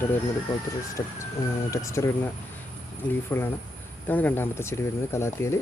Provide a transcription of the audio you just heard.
വരുന്നത് പോലത്തെ ഒരു ടെക്സ്ചർ വരുന്ന ലീഫുകളാണ്. ഇതാണ് രണ്ടാമത്തെ ചെടി വരുന്നത് കലാത്തിയയിൽ.